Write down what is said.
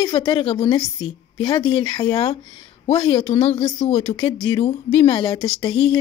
كيف ترغب نفسي بهذه الحياة وهي تنغص وتكدر بما لا تشتهيه.